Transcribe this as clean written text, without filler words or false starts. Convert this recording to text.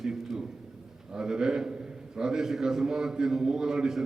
ಇತ್ತು. ಆದರೆ ಪ್ರಾದೇಶಿಕ ಅಸಮಾನತೆಯನ್ನು ಹೋಗಲಾಡಿಸಲು.